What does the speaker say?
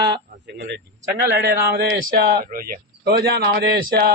Chengalareddy నామధేయస్య Roja నామధేయస్య.